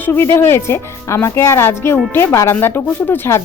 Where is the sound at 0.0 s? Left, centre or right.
Left.